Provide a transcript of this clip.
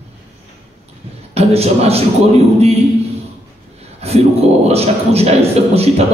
הנשמה של כל יהודי, אפילו כל רשע כמו שהיה יוסף מושיט.